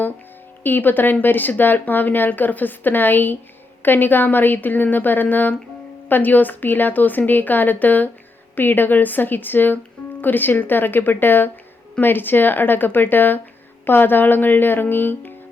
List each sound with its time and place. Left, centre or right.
0.6 s speech: left